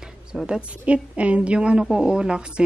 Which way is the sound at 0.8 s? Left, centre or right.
Right.